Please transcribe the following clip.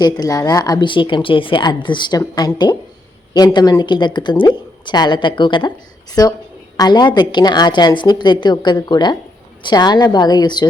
చేతులారా అభిషేకం చేసే అదృష్టం అంటే ఎంతమందికి దక్కుతుంది? చాలా తక్కువ కదా. సో అలా దక్కిన ఆ ఛాన్స్ని ప్రతి ఒక్కరు కూడా చాలా బాగా యూస్.